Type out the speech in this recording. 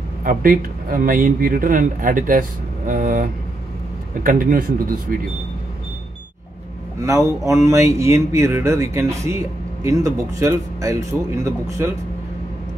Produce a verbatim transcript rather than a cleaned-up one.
Update uh, my E N P reader and add it as uh, a continuation to this video. Now on my E N P reader, you can see in the bookshelf, I'll show in the bookshelf,